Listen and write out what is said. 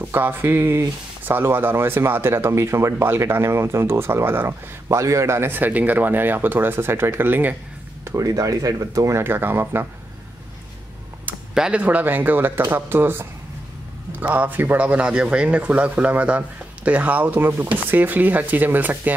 तो काफ़ी सालों बाद आ रहा हूँ, वैसे मैं आते रहता हूँ बीच में, बट बाल कटाने में कम से कम 2 साल बाद आ रहा हूँ। बाल भी कटाने, सेटिंग करवाने हैं यहाँ पर, थोड़ा सा सेट वेट कर लेंगे, थोड़ी दाढ़ी सेट, 2 मिनट का काम अपना। पहले थोड़ा भयंकर वो लगता था, अब तो काफ़ी बड़ा बना दिया भाई इनने, खुला खुला मैदान। तो यहाँ आओ तुम्हें बिल्कुल सेफली हर चीज़ें मिल सकती हैं।